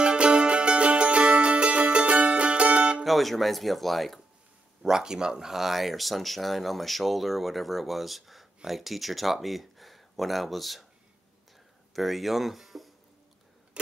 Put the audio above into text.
It always reminds me of like Rocky Mountain High or Sunshine on My Shoulder, whatever it was. My teacher taught me when I was very young.